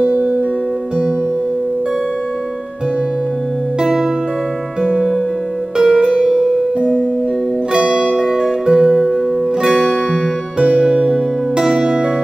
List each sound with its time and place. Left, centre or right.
4.8 s music: centre
6.3 s music: centre
7.7 s music: right
8.3 s music: centre
8.9 s music: centre
10.6 s music: right